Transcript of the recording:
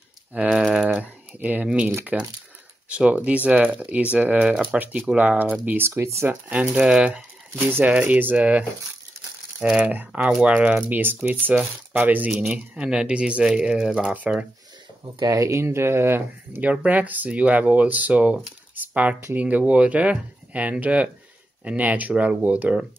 milk. So this is a particular biscuits, and this is our biscuits, Pavesini, and this is a wafer. Okay, in your breakfast you have also sparkling water and natural water.